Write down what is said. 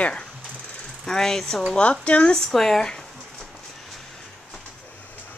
Alright, so we'll walk down the square.